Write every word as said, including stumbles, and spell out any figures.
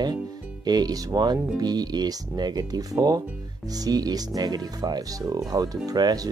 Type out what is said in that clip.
A is one, B is negative four, C is negative five. So how to press?